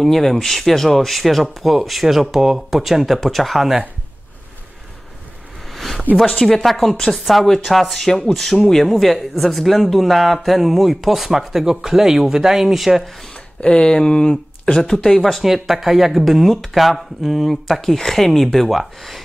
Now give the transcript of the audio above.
Nie wiem, świeżo pocięte, pociachane. I właściwie tak on przez cały czas się utrzymuje. Mówię, ze względu na ten mój posmak tego kleju, wydaje mi się, że tutaj właśnie taka jakby nutka takiej chemii była.